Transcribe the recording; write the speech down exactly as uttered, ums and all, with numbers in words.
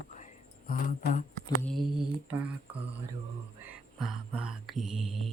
বাবা কৃপা করো, বাবা।